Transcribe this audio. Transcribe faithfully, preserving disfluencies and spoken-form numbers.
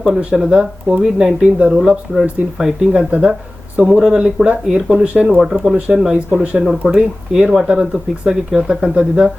Pollution ಅದ, Covid nineteen the role of students in fighting ಅಂತದ. So ಮೂರರಲ್ಲಿ ಕೂಡ air pollution, water pollution, noise pollution ನೋಡ್ಕೊಡ್ರಿ. Air, water ಅಂತೂ fix ಆಗಿ ಕೇಳ್ತಕ್ಕಂಥದ್ದಿದೆ.